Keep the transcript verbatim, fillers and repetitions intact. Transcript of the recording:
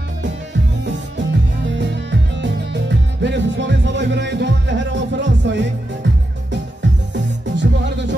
Beni Pısmamı Sabay Birayı Doğan Leherava Fransa'yı. Şu her.